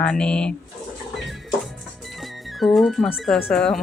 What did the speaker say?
आणि खूप मस्त असं.